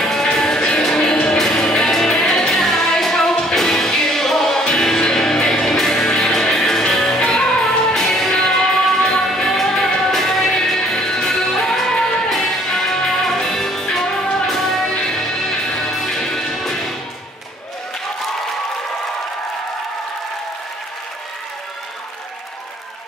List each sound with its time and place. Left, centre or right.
0.0 s music: centre